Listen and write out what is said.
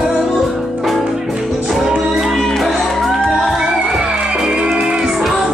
When the trouble and you let me down, 'cause I